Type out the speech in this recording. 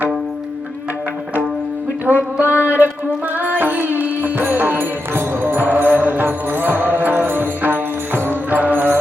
Vithoba Rakhumai.